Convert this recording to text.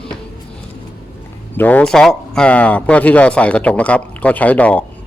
เดี๋ยวเซาะเพื่อที่จะใส่กระจกนะครับ ก็ใช้ดอก